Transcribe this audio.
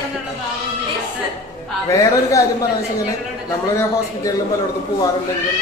വേറൊരു കാര്യം പറയാന്ന് വെച്ച് കഴിഞ്ഞാൽ നമ്മളൊരു ഹോസ്പിറ്റലിലും പലയിടത്തും പോവാറുണ്ടെങ്കിലും.